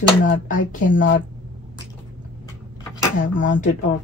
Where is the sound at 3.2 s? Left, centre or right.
Left.